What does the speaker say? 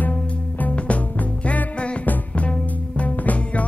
Can't make me.